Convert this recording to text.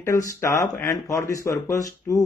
Staff, and for this purpose two